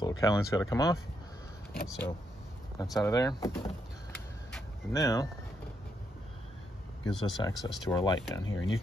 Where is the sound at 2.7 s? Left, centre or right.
Centre.